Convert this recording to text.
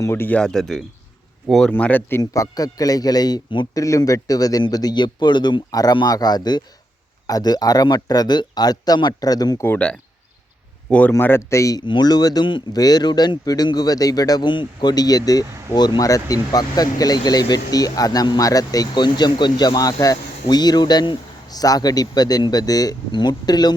முடியாதது. ஓர் மரத்தின் பக்கக் கிளைகளை முற்றிலும் வெட்டுவதென்பது எப்பொழுதும் அறமாகாது. அது அறமற்றது, அர்த்தமற்றதும் கூட. ஓர் மரத்தை முழுவதும் வேருடன் பிடுங்குவதை விடவும் கொடியது ஓர் மரத்தின் பக்கக் கிளைகளை வெட்டி அந்த மரத்தை கொஞ்சம் கொஞ்சமாக உயிருடன் சாகடிப்பதென்பது முற்றிலும்.